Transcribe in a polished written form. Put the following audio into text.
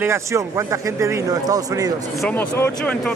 Delegación, ¿cuánta gente vino de Estados Unidos? Somos 8 en total.